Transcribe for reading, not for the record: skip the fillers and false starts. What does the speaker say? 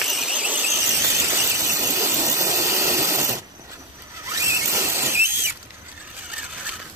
(no speech)